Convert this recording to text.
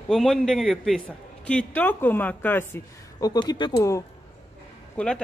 Omoni ndenge epesa kitoko makasi. Okoki mpe kolata.